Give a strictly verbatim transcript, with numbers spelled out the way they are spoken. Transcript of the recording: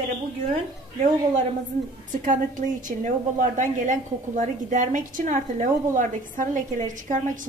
Bugün lavabolarımızın tıkanıklığı için, lavabolardan gelen kokuları gidermek için, artı lavabolardaki sarı lekeleri çıkarmak için.